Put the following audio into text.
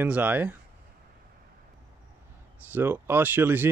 Inzaaien. Zoals jullie zien.